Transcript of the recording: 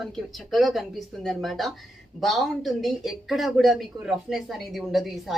మనకి చక్కగా కనిపిస్తుంది అనమాట. బాగుంటుంది. ఎక్కడా కూడా మీకు రఫ్నెస్ అనేది ఉండదు ఈ సారీ.